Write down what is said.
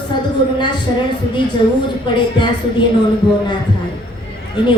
સદગુરુના શરણ સુધી જવું જ પડે, ત્યાં સુધી એનો અનુભવ ના થાય. એની.